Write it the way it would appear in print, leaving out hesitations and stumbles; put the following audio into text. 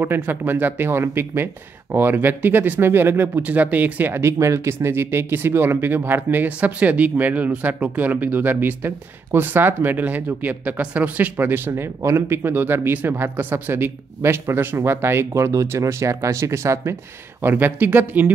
Important fact बन जाते हैं ओलंपिक में। और व्यक्तिगत इसमें भी अलग अलग पूछे जाते हैं, एक से अधिक मेडल किसने जीते हैं किसी भी ओलंपिक में। भारत में सबसे अधिक मेडल अनुसार टोक्यो ओलंपिक 2020 तक कुल 7 मेडल हैं, जो कि अब तक का सर्वश्रेष्ठ प्रदर्शन है। ओलंपिक में 2020 में भारत का सबसे अधिक बेस्ट प्रदर्शन हुआ था, 1 गोल्ड, 2 सिल्वर, 4 कांस्य के साथ में। और व्यक्तिगत।